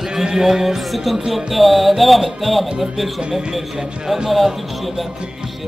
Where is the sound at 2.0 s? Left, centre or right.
Centre.